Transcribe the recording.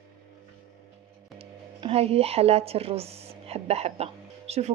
هاي هي حالات الرز حبة حبة. شوفوا.